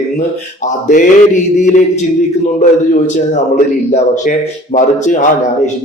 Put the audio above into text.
ഇന്ന് അതേ രീതിയിലേക്ക് ചിന്തിക്കുന്നുണ്ടോ എന്ന് ചോദിച്ചു കഴിഞ്ഞാൽ നമ്മളിൽ ഇല്ല. പക്ഷെ മറിച്ച് ഞാൻ